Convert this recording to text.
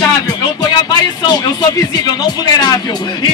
Eu tô em aparição, eu sou visível, não vulnerável. E